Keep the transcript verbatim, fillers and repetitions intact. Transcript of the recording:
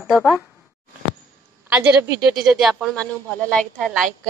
ଦେବା। ଆଜିର ଭିଡ଼ିଓଟି ଯଦି ଆପଣମାନଙ୍କୁ ଭଲ ଲାଗିଥାଏ, ଲାଇକ୍।